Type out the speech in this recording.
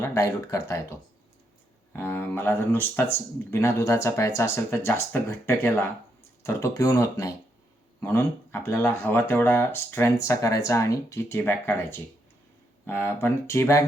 Dilute करता येतो. मला जर नुसताच बिना दुधाचा प्यायचा असेल तर जास्त घट्ट केला तर तो पिऊन होत नाही, म्हणून आपल्याला हवा तेवढा स्ट्रेंथचा करायचा आणि ती टी बॅग काढायची. पण टी बॅग.